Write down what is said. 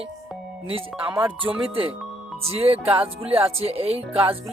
আমার জমিতে যে গাছগুলি আছে এই গাছগুলি।